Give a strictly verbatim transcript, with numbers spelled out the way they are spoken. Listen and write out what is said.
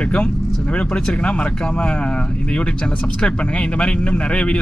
இருக்கும். ஸோ இந்த வீடியோ பிடிச்சிருக்குன்னா மறக்காமல் இந்த யூடியூப் சேனலை சப்ஸ்கிரைப் பண்ணுங்கள். இந்த மாதிரி இன்னும் நிறைய வீடியோ.